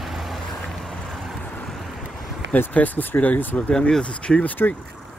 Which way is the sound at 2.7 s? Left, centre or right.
Left.